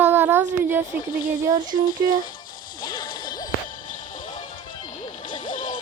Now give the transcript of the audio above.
Az video fikri geliyor çünkü.